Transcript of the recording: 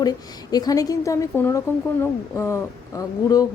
এখানে কিন্তু আমি কোনো রকম কোনো গুঁড়ো।